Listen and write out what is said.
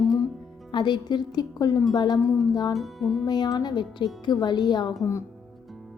அதை திருத்திக் கொள்ளும் பலமும் தான் உண்மையான வெற்றிக்கு வழியாகும்.